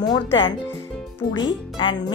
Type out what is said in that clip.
More than Puri and.